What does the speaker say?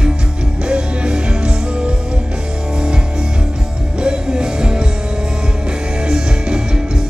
Great big girl, great big girl.